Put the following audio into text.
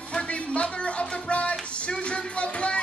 For the mother of the bride, Susan LeBlanc.